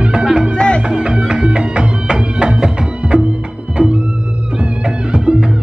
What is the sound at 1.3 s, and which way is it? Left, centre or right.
Music, right.